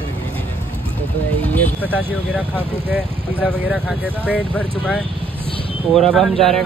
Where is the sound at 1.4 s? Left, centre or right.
Centre.